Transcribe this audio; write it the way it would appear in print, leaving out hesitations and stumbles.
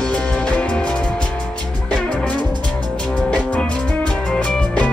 (no speech)